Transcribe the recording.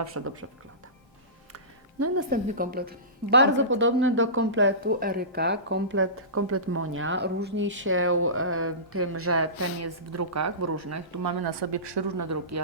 Zawsze dobrze wygląda. No i następny komplet. Bardzo podobny do kompletu Eryka, komplet Monia. Różni się tym, że ten jest w drukach, w różnych. Tu mamy na sobie trzy różne druki.